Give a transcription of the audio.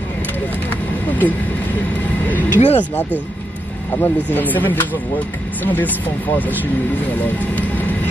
Okay. To be honest, nothing. I'm not losing anything. 7 days of work, 7 days from fast, actually you're losing a lot.